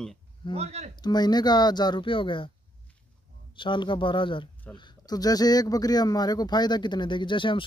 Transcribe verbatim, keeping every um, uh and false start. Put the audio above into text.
हम्म, तो महीने का हजार रुपये हो गया, साल का बारह हजार। तो जैसे एक बकरी हमारे को फायदा कितने देगी? जैसे हम।